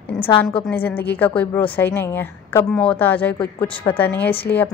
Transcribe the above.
इंसान को अपनी ज़िंदगी का कोई भरोसा ही नहीं है, कब मौत आ जाए कोई कुछ पता नहीं है, इसलिए।